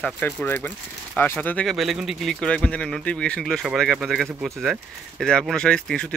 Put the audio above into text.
Subscribe করে রাখবেন, আর সাথে থেকে বেল আইকনটি ক্লিক করে রাখবেন যেন নোটিফিকেশনগুলো সবার আগে আপনাদের কাছে পৌঁছে যায়। এতে আলপনা শাড়ি 330।